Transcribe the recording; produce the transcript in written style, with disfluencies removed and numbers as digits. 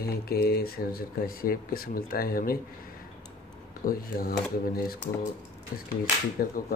हैं कि सेंसर का शेप कैसे मिलता है हमें। तो यहाँ पे मैंने इसको इसकी स्पीकर को।